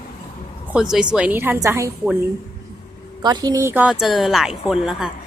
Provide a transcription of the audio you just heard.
คนสวยๆนี่ท่านจะให้คุณ ก็ที่นี่ก็เจอหลายคนแล้วค่ะ